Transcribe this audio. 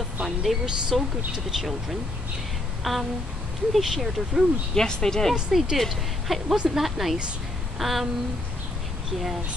Of fun. They were so good to the children. And they shared a room. Yes, they did. Yes, they did. Wasn't that nice? Yes.